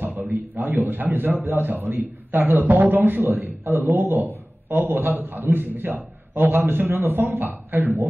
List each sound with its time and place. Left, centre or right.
0.0 s a man's voice: right